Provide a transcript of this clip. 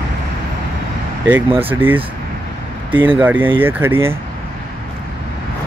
एक मर्सिडीज़, तीन गाड़ियाँ ये खड़ी हैं।